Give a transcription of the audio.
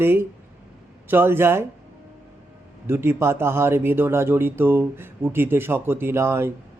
চল যায়। দুটি পা তাহার বেদনা জড়িত, উঠিতে শকতি নাই।